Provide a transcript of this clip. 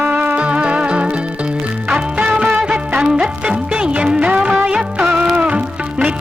அத்தமாக தங்கத்துக்கு என்ன மயக்கம்?